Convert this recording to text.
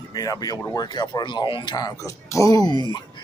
You may not be able to work out for a long time because boom!